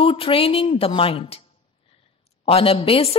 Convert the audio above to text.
Training the mind. On a basic